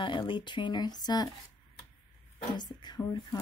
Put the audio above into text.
Elite Trainer set. There's the code card.